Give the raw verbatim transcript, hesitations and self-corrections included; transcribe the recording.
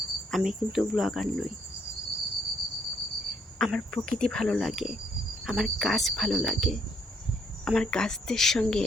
আমি কিন্তু ব্লগার নই। আমার প্রকৃতি ভালো লাগে, আমার গাছ ভালো লাগে, আমার গাছদের সঙ্গে।